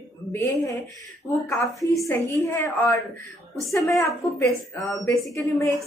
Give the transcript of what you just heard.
वे है वो काफ़ी सही है। और उस समय आपको बेसिकली मैं एक